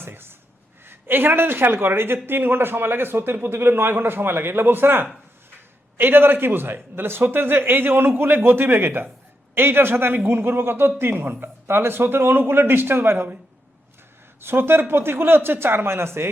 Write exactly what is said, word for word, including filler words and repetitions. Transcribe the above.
X. এইখানে একটা জিনিস খেয়াল করেন, এই যে তিন ঘন্টা সময় লাগে, স্রোতের প্রতিকূলে নয় ঘন্টা সময় লাগে, এটা বলছে না? এইটা দ্বারা কি বোঝায়? তাহলে স্রোতের যে এই যে অনুকূলে গতিবেগ, এটা এইটার সাথে আমি গুণ করবো কত? তিন ঘন্টা। তাহলে স্রোতের অনুকূলে ডিস্টেন্স বাইর হবে। স্রোতের প্রতিকূলে হচ্ছে চার মাইনাস।